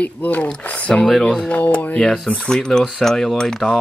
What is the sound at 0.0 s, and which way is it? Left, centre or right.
Speech, left.